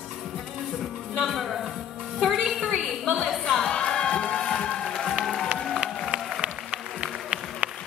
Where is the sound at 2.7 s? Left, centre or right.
Centre.